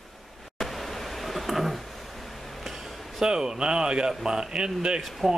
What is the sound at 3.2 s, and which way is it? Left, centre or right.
Speech, centre.